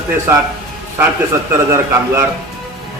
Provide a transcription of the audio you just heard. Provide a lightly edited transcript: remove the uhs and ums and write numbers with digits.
ते 60 ते 70 हजार कामगार.